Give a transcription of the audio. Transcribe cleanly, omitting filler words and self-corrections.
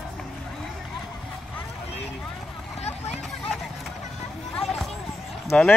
Dale.